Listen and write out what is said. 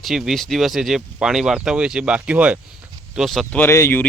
20 દિવસે જે પાણી વાળતા હોઈએ છીએ બાકી હોય તો સત્વરે યુરિયા.